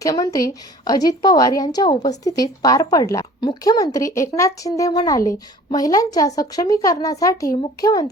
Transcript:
मुख्यमंत्री अजित पवार यांच्या उपस्थितीत पार पडला. मुख्यमंत्री एकनाथ शिंदे म्हणाले, महिलांच्या सक्षमीकरणासाठी मुख्यमंत्री.